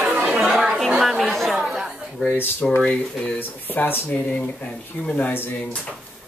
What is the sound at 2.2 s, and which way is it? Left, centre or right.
Speech, left.